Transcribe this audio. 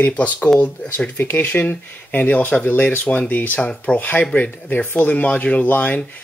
80 Plus Gold certification, and they also have the latest one, the Silent Pro Hybrid, their fully modular line.